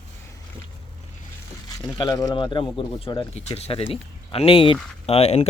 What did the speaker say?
వెనకాల రోల మాత్రం ముగ్గురు కూర్చోవడానికి ఇచ్చారు సార్. ఇది అన్నీ వెనక.